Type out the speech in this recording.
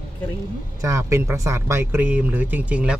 กรีม จะเป็นปราสาทใบกรีม หรือจริง ๆ แล้ว